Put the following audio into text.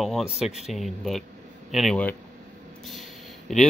Want 16, but anyway, it is.